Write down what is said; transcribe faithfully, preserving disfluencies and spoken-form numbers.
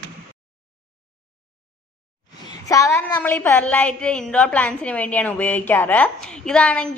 സാധാരണ നമ്മൾ ഈ പെർലൈറ്റ് ഇൻഡോർ പ്ലാന്റ്സിന് വേണ്ടിയാണ് ഉപയോഗിക്കാറ്. ഇതാണെങ്കിൽ.